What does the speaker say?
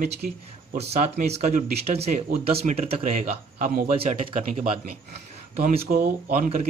की, और साथ में इसका जो डिस्टेंस है वो 10 मीटर तक रहेगा आप मोबाइल से अटैच करने के बाद में। तो हम इसको ऑन करके।